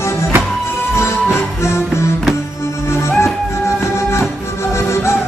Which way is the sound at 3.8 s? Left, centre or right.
Left.